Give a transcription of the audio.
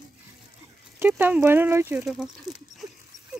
Qué tan buenos los churros.